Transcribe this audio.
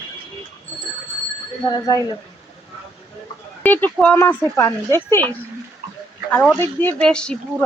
ধরা যাইল একটু কম আছে পানি, দেখছিস? আর ওদিক দিয়ে বেশি পুরো।